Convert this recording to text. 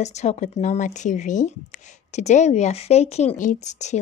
Let's Talk with Noma TV. Today we are faking it till.